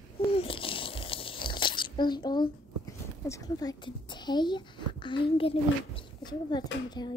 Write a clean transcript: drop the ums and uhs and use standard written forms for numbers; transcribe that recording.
Let's go back today. I'm gonna be. Let's go back to.